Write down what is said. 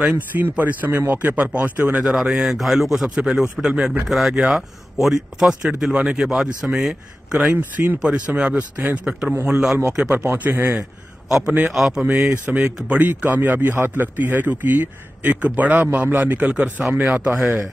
Crime scene पर इस समय मौके पर पहुंचते हुए नजर आ रहे हैं। घायलों को सबसे पहले हॉस्पिटल में एडमिट कराया गया और फर्स्ट एड दिलवाने के बाद इस समय क्राइम सीन पर इस समय आप देख सकते हैं इंस्पेक्टर मोहनलाल मौके पर पहुंचे हैं। अपने आप में इस समय एक बड़ी कामयाबी हाथ लगती है, क्योंकि एक बड़ा मामला निकलकर सामने आता है।